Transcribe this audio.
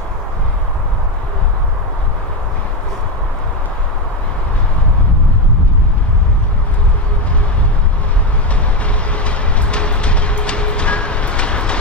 (no speech)